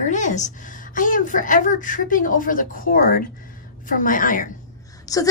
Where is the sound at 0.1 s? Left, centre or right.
Left.